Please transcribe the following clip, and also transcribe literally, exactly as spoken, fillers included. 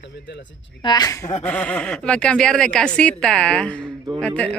Ah, va a cambiar de casita. Don, don